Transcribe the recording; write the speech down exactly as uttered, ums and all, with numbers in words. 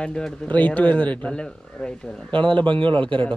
Rate വരുന്ന rate. നല്ല rate വരുന്നത്. കാണാൻ നല്ല ഭംഗിയുള്ള ആൾക്കാരാട്ടോ.